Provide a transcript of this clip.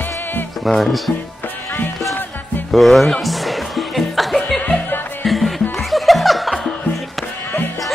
Nice. Good.